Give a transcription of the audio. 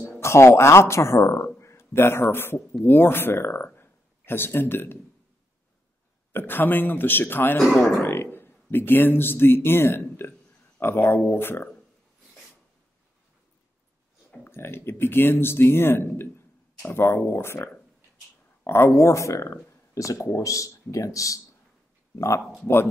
Call out to her that her warfare has ended. The coming of the Shekinah glory begins the end of our warfare. Okay? It begins the end of our warfare. Our warfare is, of course, against not blood